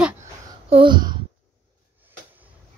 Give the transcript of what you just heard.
Oh.